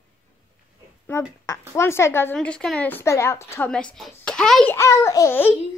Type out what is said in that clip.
One sec, guys. I'm just going to spell it out to Thomas. K-L-E.